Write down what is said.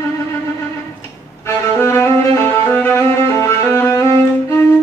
(no speech)